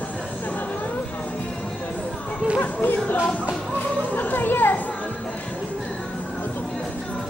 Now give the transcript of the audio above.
Co to jest?